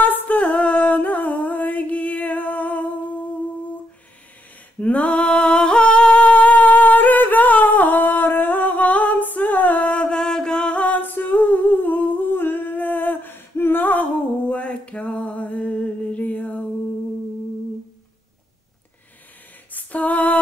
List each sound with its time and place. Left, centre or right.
0.0 s music: left
4.7 s singing: left
10.8 s humming: left
14.5 s a sound: left
19.7 s female singing: left